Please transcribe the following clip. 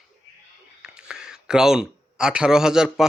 Crown 18,500।